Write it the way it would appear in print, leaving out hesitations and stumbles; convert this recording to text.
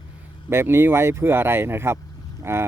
แบบนี้ไว้เพื่ออะไรนะครับ